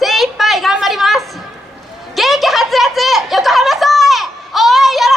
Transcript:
精一杯頑張ります。元気はつらつ横浜創へ応援よろ。